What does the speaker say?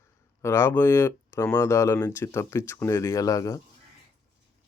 రాబోయే ప్రమాదాల నుంచి తప్పించుకునేది ఎలాగా?